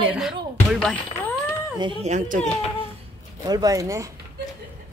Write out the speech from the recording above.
얼바인. 네, 양쪽에. 얼바인에.